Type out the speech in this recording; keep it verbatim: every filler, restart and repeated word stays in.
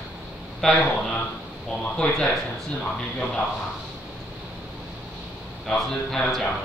待会呢，我们会在程式码面用到它。老师他有讲。